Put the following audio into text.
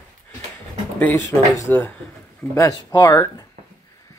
Basement is the best part.